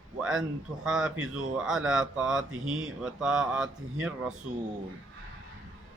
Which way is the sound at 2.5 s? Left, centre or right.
Right.